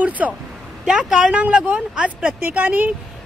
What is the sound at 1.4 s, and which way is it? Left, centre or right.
Speech, right.